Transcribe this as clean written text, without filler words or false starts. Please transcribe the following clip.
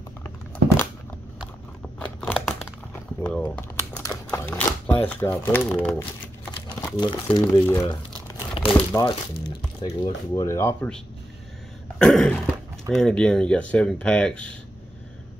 Well, I get the plastic off of it, we'll look through the box and take a look at what it offers. And again, you got 7 packs.